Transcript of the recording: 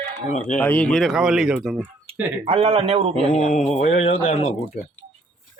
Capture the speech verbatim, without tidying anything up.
હા, એ ઘેરે ખાવા લઈ જાઓ તમે. હાલ લાલા, નેવું રૂપિયા. હું વયો જાઉં તો એમાં ખૂટે.